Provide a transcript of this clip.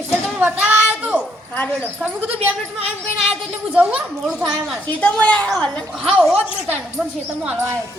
તમે બતાવવા આવ્યો તો. હા, ડોડો. તમે કીધું 2 મિનિટમાં એમ કહીને આવ્યો તો, એટલે હું જઉં હો, મોડું થાય મારે. સીધો આવ્યો હાલ. હા, હોત ને તાને મને શેતરમાં હાલવા આવ્યો.